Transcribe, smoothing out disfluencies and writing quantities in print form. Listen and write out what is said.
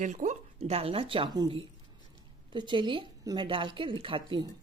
को डालना चाहूँगी। तो चलिए मैं डाल के दिखाती हूँ।